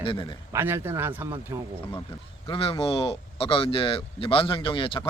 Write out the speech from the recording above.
네네네. 많이 할 때는 한 3만 평 하고. 3만 평. 그러면 뭐 아까 이제 만성종의 작황.